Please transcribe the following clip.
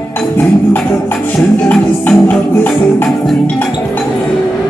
Kubenduka kushanda nesimba kwese uku.